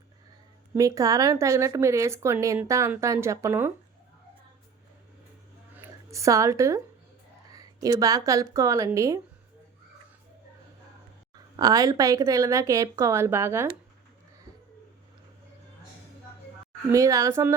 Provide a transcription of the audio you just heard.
మీ కారానికి తగినట్టు మీరు వేసుకోండి, ఎంత అంత అని చెప్పను. సాల్ట్ ఇవి బాగా కలుపుకోవాలండి. ఆయిల్ పైకి తేలేదాకా వేపుకోవాలి బాగా. మీరు అలసంద.